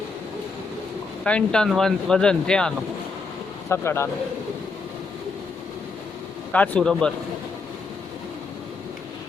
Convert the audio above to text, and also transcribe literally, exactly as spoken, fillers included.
ત્રણ ton one- વજન છે આનું, સકડાનું, કાચું રબર.